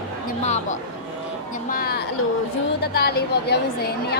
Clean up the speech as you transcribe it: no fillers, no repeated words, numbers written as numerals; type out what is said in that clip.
ညီမပေါ့။ညီမအဲ့လိုရိုးတသားလေးပေါ့ပြောပြစင်နှစ်ယောက်။